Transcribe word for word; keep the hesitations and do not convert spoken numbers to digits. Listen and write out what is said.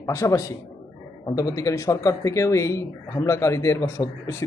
পাশাপাশি অন্তর্বর্তীকালীন সরকার থেকেও এই হামলাকারীদের বা সন্ত্রাসী।